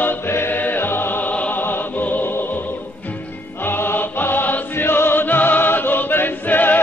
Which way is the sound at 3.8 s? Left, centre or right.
Left.